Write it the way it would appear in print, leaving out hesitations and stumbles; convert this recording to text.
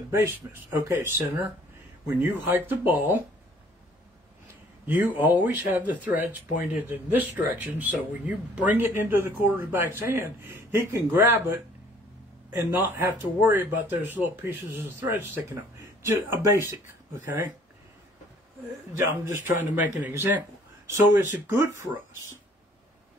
Base miss. Okay, center, when you hike the ball, you always have the threads pointed in this direction, so when you bring it into the quarterback's hand, he can grab it and not have to worry about those little pieces of thread sticking up. Just a basic, okay? I'm just trying to make an example. So it's good for us.